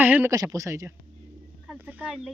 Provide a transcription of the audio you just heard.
बाहेरनं कशा पुसायच्या? खालचं काढलं.